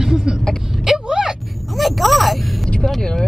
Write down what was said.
It worked! Oh my gosh! Did you put on deodorant?